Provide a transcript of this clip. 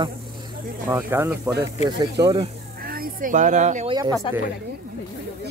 Vamos a quedarnos por este sector. Ay, señor, para le voy a pasar por aquí.